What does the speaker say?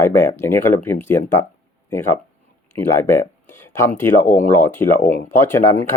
ายแบบ อย่างนี้เขาเรียกพิมพ์เศียรตัดนี่ครับ มีหลายแบบทำทีละองค์หล่อทีละองค์ เพราะฉะนั้น